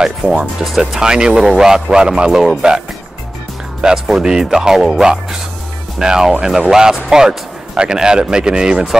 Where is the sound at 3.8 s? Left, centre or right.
Centre.